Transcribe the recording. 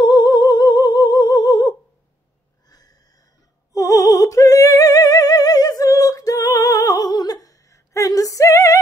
Oh, please look down and see.